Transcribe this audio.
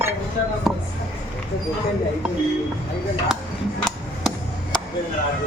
అయిపోయిందా?